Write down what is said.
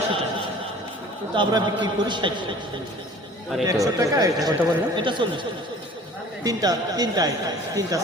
80 টাকা, কিন্তু আমরা বিক্রি করি 60 টাকা। আর এটা 100 টাকা, এটা কত বললেন? এটা 40 টাকা। তিনটা আইটেম, তিনটা।